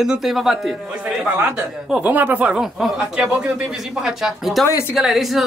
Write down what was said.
Não tem pra bater. Hoje vai ter balada? Pô, vamos lá pra fora, vamos. Aqui é bom que não tem vizinho pra ratear. Então é isso, galera. Esses